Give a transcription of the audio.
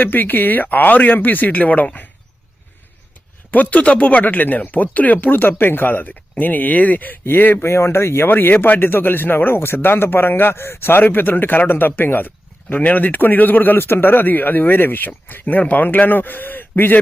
బీజేపీకి 6 ఎంపీ సీట్లు ఇవ్వడం, పొత్తు తప్పు పట్టట్లేదు. నేను పొత్తులు ఎప్పుడూ తప్పేం కాదు. అది నేను ఏమంటారు, ఎవరు ఏ పార్టీతో కలిసినా కూడా ఒక సిద్ధాంతపరంగా సారూప్యతలు ఉంటే కలవడం తప్పేం కాదు. నేను తిట్టుకొని ఈరోజు కూడా కలుస్తుంటారు, అది వేరే విషయం. ఎందుకంటే పవన్ కళ్యాణ్ బీజేపీ.